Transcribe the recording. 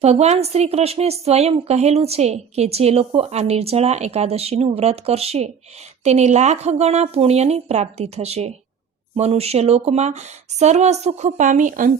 ભગવાન શ્રી કૃષ્ણે સ્વયં કહેલું છે કે જે લોકો આ નિર્જળા એકાદશીનું વ્રત કરશે તેને લાખ ગણા પુણ્યની પ્રાપ્તિ થશે. મનુષ્ય લોકમાં સર્વ સુખ પામી અંત.